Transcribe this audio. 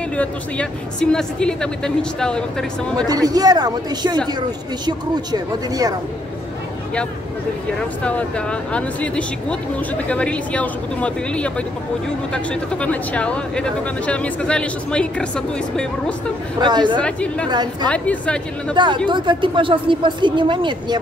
То, что я с 17 лет об этом мечтала, и во-вторых, само Модельером, это еще круче, модельером. Я модельером стала, да. А на следующий год мы уже договорились, я уже буду моделью, я пойду по подиуму, так что это только начало. Это только начало. Мне сказали, что с моей красотой, с моим ростом обязательно, правильно, обязательно на подиум. Да, только ты, пожалуйста, не последний момент не